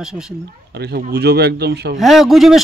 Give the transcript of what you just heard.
আশেপাশের লোক। আর এসব গুজবে একদম সব। হ্যাঁ, গুজবে।